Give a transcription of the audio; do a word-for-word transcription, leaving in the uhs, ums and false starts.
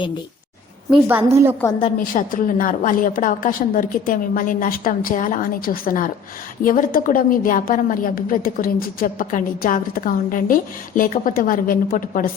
మీ బంధువులు కొందరు మీ శత్రువులు ఉన్నారు. వాళ్ళు ఎప్పుడు అవకాశం దొరికితే మిమ్మల్ని నష్టం చేయాలా అని చూస్తున్నారు. ఎవరితో కూడా మీ వ్యాపారం మరియు అభివృద్ధి గురించి చెప్పకండి. జాగ్రత్తగా ఉండండి, లేకపోతే వారు వెన్నుపోటు పడుస్తారు.